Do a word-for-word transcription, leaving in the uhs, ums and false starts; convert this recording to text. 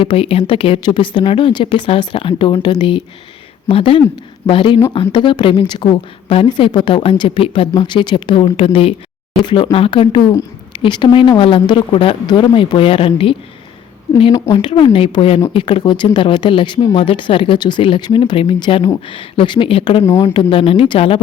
పై ఎంత కేర్ చూపిస్తున్నాడు అని చెప్పి సహస్ర అంటూ ఉంటుంది. మదన్, భార్యను అంతగా ప్రేమించుకో, బానిసైపోతావు అని చెప్పి పద్మాక్షి చెప్తూ ఉంటుంది. లైఫ్లో నాకంటూ ఇష్టమైన వాళ్ళందరూ కూడా దూరం అయిపోయారండి. నేను ఒంటరివాడిని అయిపోయాను. ఇక్కడికి వచ్చిన తర్వాత లక్ష్మి మొదటిసారిగా చూసి లక్ష్మిని ప్రేమించాను. లక్ష్మి ఎక్కడ నో అంటుందోనని చాలా.